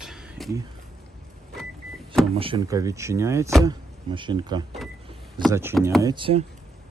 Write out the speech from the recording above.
І все, машинка відчиняється, машинка зачиняється.